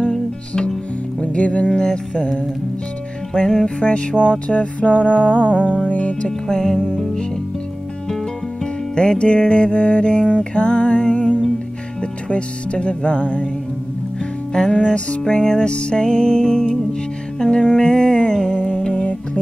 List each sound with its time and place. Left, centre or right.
1.2 s music: left
1.7 s speech: centre
3.3 s speech: centre
3.6 s music: left
6.2 s speech: centre
8.9 s music: left
12.0 s speech: left
14.5 s music: left
17.7 s a sound: left